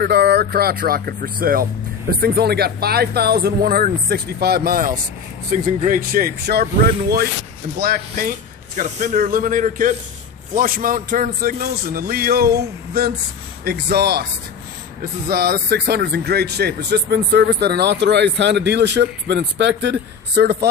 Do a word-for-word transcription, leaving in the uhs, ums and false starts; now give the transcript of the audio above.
R R crotch rocket for sale. This thing's only got five thousand one hundred sixty-five miles. This thing's in great shape. Sharp red and white and black paint. It's got a fender eliminator kit, flush mount turn signals, and a Leo Vince exhaust. This is uh, this six hundred is in great shape. It's just been serviced at an authorized Honda dealership. It's been inspected, certified.